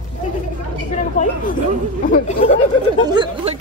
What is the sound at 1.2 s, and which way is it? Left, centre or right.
Speech, left.